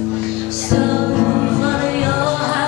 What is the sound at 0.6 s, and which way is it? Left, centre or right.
Music, centre.